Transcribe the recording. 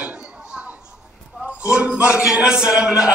Kun markii SNM la.